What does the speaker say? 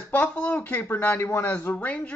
Buffalo, Caper 91 has the Rangers.